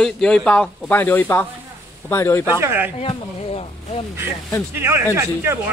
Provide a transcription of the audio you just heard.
留一包，我帮你留一包，我帮你留一包。哎呀，问彼啊，哎呀，毋是啊。彼毋是。